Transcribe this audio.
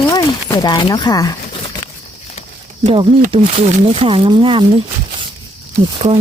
ย เสียดายเนาะค่ะ ดอกนี่ตุ่มๆ เลยค่ะ งามๆ เลย เห็ดกอ